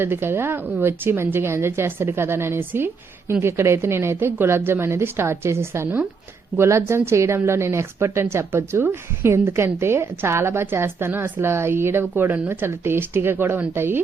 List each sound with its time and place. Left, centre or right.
0.0 s speech: right